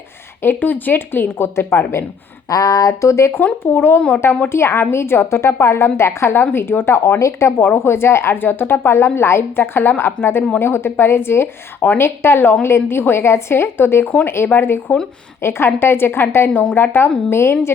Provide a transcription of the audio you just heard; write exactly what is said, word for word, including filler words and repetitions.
A to Z clean করতে পারবেন। তো দেখুন, পুরো মোটামুটি আমি যতটা পারলাম দেখালাম, ভিডিওটা অনেকটা বড় হয়ে যায়, আর যতটা পারলাম লাইভ দেখালাম। আপনাদের মনে হতে পারে যে অনেকটা লং লেন্দি হয়ে গেছে। তো দেখুন, এবার দেখুন এখানটায় যেখানটায় নোংরাটা মেন।